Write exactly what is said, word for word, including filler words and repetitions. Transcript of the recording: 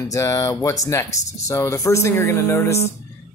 uh, what's next. So the first thing you're gonna notice